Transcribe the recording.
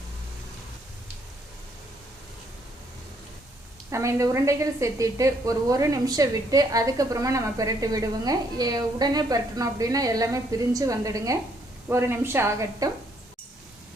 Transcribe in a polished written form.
நம்ம இந்த உருண்டைகள் சேர்த்திட்டு ஒரு நிமிஷம் விட்டு அதுக்கப்புறமா நம்ம பிரட்டி விடுவோங்க. உடனே பரட்டணும் அப்படின்னா எல்லாமே பிரிஞ்சு வந்துடுங்க. ஒரு நிமிஷம் ஆகட்டும்.